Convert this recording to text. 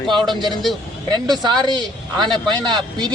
కావడం జరిగింది. రెండుసారి ఆయన పైన పీడీ.